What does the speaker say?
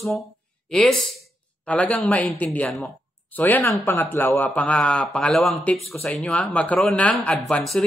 mo is talagang maintindihan mo. So yan ang pangalawang tips ko sa inyo ha. Magkaroon ng advanced.